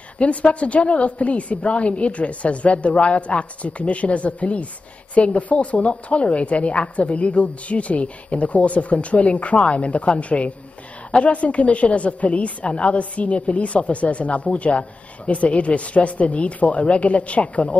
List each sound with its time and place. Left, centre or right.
0.2 s a woman's voice: left